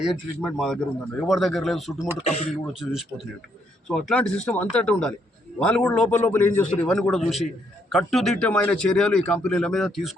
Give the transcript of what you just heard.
ఏ treatment మా దగ్గర ఉందన్న ఎవరి దగ్గర లేదు, చుట్టుముట్టు కంపెనీలు కూడా వచ్చి చూసిపోతున్నట్టు. సో అట్లాంటి సిస్టమ్ అంతటా ఉండాలి. వాళ్ళు కూడా లోపల లోపల ఏం చేస్తున్నారు ఇవన్నీ కూడా చూసి కట్టుదిట్టమైన చర్యలు ఈ కంపెనీల మీద తీసుకో.